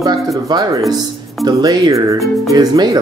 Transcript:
Back to the virus, the layer is made of.